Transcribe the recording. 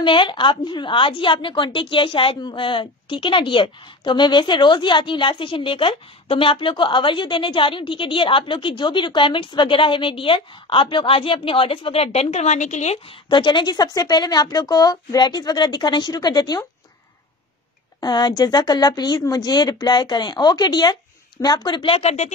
मेहर, आप आज ही आपने कांटेक्ट किया शायद, ठीक है ना डियर। तो मैं वैसे रोज ही आती हूँ लाइव सेशन लेकर, तो मैं आप लोग को ओवरव्यू देने जा रही हूँ, ठीक है डियर। आप लोग की जो भी रिक्वायरमेंट्स वगैरह है मैं डियर, आप लोग आ जाए अपने ऑर्डर्स वगैरह डन करवाने के लिए। तो चलें जी, सबसे पहले मैं आप लोग को वैरायटीज वगैरह दिखाना शुरू कर देती हूँ। जज़ाकल्लाह, प्लीज मुझे रिप्लाई करें। ओके डियर, मैं आपको रिप्लाई कर देती हूँ।